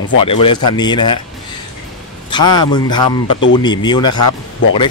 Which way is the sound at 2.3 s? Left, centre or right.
Centre.